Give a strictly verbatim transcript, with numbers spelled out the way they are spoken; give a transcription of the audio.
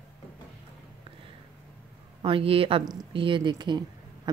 और ये अब ये देखें।